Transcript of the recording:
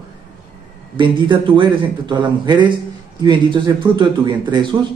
Bendita tú eres entre todas las mujeres, y bendito es el fruto de tu vientre Jesús.